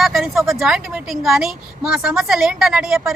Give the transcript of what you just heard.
కనీసం ఒక joint meeting కానీ మా సమస్యలు ఏంటని అడిగే.